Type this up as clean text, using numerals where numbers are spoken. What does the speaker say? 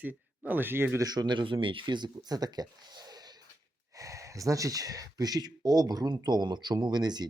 Ну, але ж є люди, що не розуміють фізику. Це таке. Значить, пишіть обґрунтовано, чому ви не згідні.